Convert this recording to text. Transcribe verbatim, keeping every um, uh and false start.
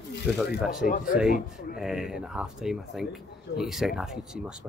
Moved a wee bit side to side, uh, and at half time I think, I think the second half you'd see us.